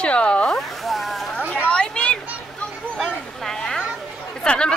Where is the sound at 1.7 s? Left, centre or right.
Centre.